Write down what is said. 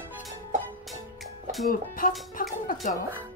그 팝콘 같지 않아?